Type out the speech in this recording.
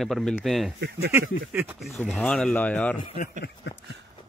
पर मिलते हैं। सुभान अल्लाह यार।